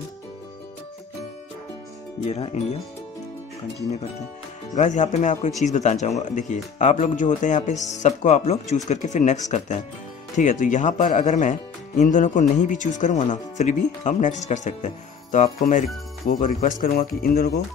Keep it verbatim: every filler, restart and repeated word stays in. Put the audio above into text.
ये रहा India, continue करते हैं। गाइस यहाँ पे मैं आपको एक चीज़ बताना चाहूँगा। देखिए आप लोग जो होते हैं यहाँ पे सबको आप लोग चूज़ करके फिर नेक्स्ट करते हैं, ठीक है। तो यहाँ पर अगर मैं इन दोनों को नहीं भी चूज़ करूँगा ना, फिर भी हम नेक्स्ट कर सकते हैं। तो आपको मैं वो रिक्वेस्ट करूँगा कि इन दोनों को।